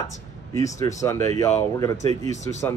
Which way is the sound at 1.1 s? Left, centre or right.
Right.